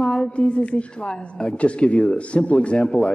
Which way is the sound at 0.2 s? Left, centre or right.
Centre.